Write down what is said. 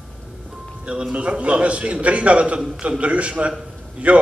Edhe mes Përmes intrigave të ndryshme, jo.